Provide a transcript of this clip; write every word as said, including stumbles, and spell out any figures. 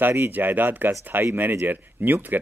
जायदाद का स्थायी मैनेजर नियुक्त।